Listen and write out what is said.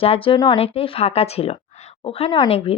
যার জন্য অনেকটাই ফাঁকা ছিল, ওখানে অনেক ভিড়।